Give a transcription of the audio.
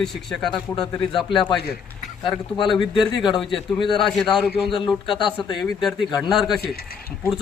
शिक्षकांना कुठंतरी जपल्या पाहिजेत, कारण की तुम्हाला विद्यार्थी घडवायचे आहेत. तुम्ही जर असे दारू पिऊन जर लुटकत असाल तर हे विद्यार्थी घडणार कसे? पुढचं.